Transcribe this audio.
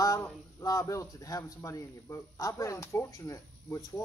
Liability to having somebody in your boat. I've been fortunate with.